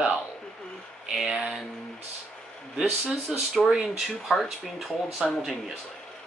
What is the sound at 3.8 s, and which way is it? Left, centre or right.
Speech, centre.